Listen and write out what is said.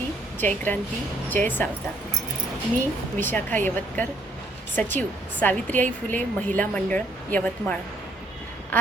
जय क्रांती, जय सावता. मी विशाखा यवतकर, सचिव, सावित्रीबाई फुले महिला मंडळ, यवतमाळ.